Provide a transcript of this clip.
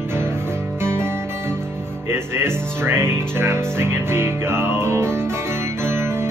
Is this strange that I'm singing Vigo?